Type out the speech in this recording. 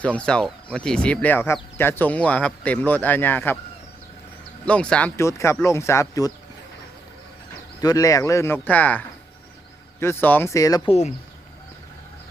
ช่วงเช้าวันที่10แล้วครับจัดส่งงัวครับ เต็มรถอาญาครับ ลง3จุดครับ ลง3จุด จุดแรกเรื่องนกท่า จุด2เสลภูมิ